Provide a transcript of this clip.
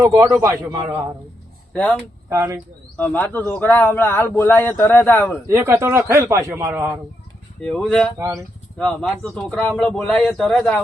ગોડો પાછો મારો હારો. કેમ? તાને. અમાર તો છોકરા હમણાં હાલ બોલાય તરત આવે. એક હતો રખેલ પાછો મારો હારો. એવું છે? તાને. તો અમાર તો છોકરા હમણાં બોલાય તરત આવે.